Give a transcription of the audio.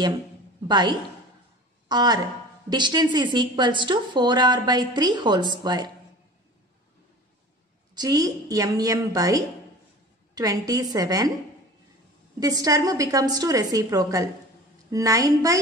By R, distance is equals to 4R by 3 whole square. GMM by 27. This term becomes to reciprocal. 9 by